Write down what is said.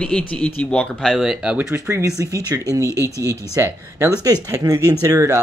The AT-AT Walker Pilot, which was previously featured in the AT-AT set. Now, this guy's technically considered